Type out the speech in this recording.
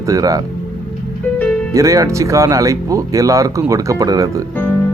இறையாட்சிக்கான அழைப்பு எல்லாருக்கும் கொடுக்கப்படுகிறது.